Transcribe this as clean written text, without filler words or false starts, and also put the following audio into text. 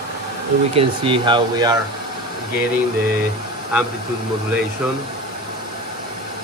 And we can see how we are getting the amplitude modulation.